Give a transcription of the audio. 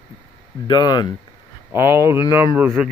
Done. All the numbers are